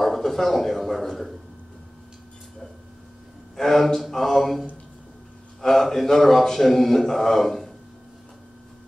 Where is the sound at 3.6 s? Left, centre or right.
Centre.